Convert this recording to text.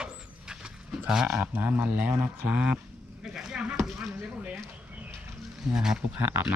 ลูกค้าอาบน้ำมันแล้วนะครับ นี่นะครับลูกค้าอาบน้ำ